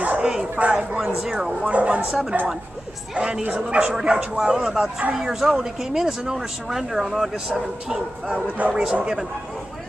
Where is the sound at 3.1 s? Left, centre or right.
Centre.